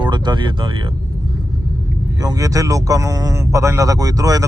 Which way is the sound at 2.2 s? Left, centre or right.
Centre.